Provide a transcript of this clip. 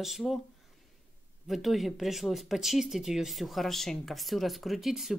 Шло. В итоге пришлось почистить ее всю хорошенько, всю раскрутить, всю.